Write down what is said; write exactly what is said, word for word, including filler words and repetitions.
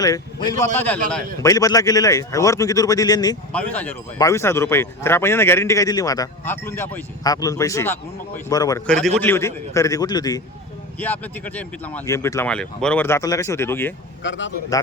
बैल बदला झालेला आहे. बैल बदला केलेला आहे. आणि वरतून किती रुपये दिले यांनी? बावीस हजार रुपये. बावीस हजार रुपये. तर आपण यांना गॅरंटी काय दिली मग आता? हाकलून द्या पैसे. हाकलून पैसे. दोन दिवस हाकलून मग पैसे. बरोबर. खरेदी कुठली होती? खरेदी कुठली होती? ही आपल्या तिकडच्या एमपीतला माल. एमपीतला माल आहे, बरोबर. दाताला कसे होते दोघी? करतात. दात.